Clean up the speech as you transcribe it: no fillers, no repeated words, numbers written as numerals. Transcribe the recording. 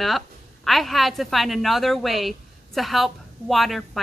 Up, I had to find another way to help water my